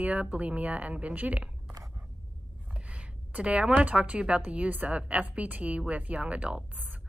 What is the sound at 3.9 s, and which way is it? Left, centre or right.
A woman's voice, right.